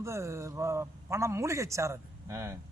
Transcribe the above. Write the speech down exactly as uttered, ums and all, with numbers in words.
வந்து வ- பணம் மூலிகை சாறு அது. ஆ.